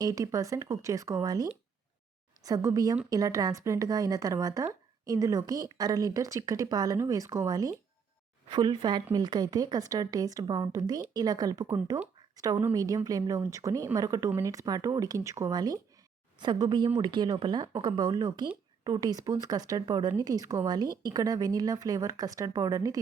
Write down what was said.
80% cook చేసుకోవాలి. సగ్గుబియ్యం ఇలా ట్రాన్స్పరెంట్గా అయిన తర్వాత ఇందులోకి అర లీటర్ చిక్కటి పాలను వేసుకోవాలి. Full fat milk అయితే కస్టర్డ్ టేస్ట్ బాగుంటుంది. ఇలా కలుపుకుంటూ స్టవ్ను మీడియం ఫ్లేమ్లో ఉంచుకొని మరొక 2 మినిట్స్ పాటు ఉడికించుకోవాలి. సగ్గుబియ్యం ఉడికే లోపల ఒక బౌల్లోకి 2 tea spoons custard పౌడర్ని తీసుకోవాలి. ఇక్కడ vanilla flavour custard పౌడర్ని.